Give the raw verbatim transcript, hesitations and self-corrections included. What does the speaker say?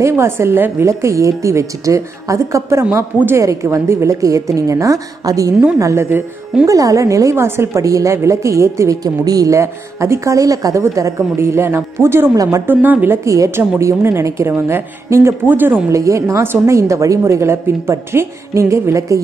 நிலைவாசல்ல விளக்கை ஏற்றி வச்சுட்டு அதுக்கப்புறமா பூஜை அறைக்கு வந்து விளக்கை ஏத்துனீங்கன்னா அது இன்னும் நல்லது. உங்களால நிலைவாசல் படியில விளக்கை ஏற்றி வைக்க முடியல, அதிகாலையில கதவு திறக்க முடியல, நான் பூஜை ரூம்ல மட்டும்தான் விளக்கு ஏற்ற முடியும்னு நினைக்கிறவங்க நீங்க பூஜை ரூம்லயே நான் சொன்ன இந்த வழிமுறைகளை பின்பற்றி நீங்க விளக்கை